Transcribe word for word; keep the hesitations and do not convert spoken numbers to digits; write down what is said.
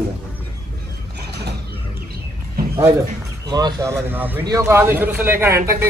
आ जाओ। माशाअल्लाह जनाब, वीडियो को आपने शुरू से लेकर एंड तक।